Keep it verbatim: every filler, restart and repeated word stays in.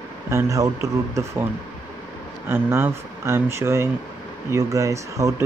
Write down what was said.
and how to root the phone. And now I'm showing you guys how to